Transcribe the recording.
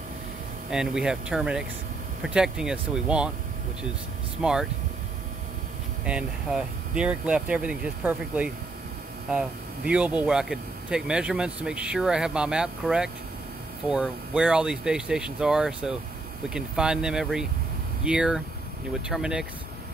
And we have Terminix protecting us so we won't, which is smart. And Derek left everything just perfectly viewable where I could take measurements to make sure I have my map correct for where all these base stations are, so we can find them every year with Terminix.